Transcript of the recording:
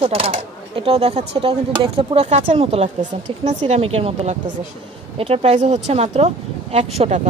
টাকা। এটাও দেখাচ্ছে, এটাও কিন্তু দেখতে পুরো কাচের মতো লাগতেছে, ঠিক না, সিরামিকের মতো লাগতেছে। এটার প্রাইসও হচ্ছে মাত্র 100 টাকা।